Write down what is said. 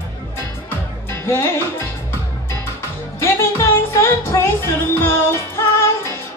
Yeah. Giving thanks and praise to the Most High.